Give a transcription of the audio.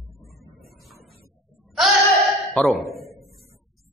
바로.